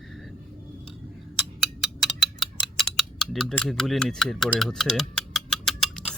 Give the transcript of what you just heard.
ডিমটাকে গুলিয়ে নিচ্ছি। এরপরে হচ্ছে।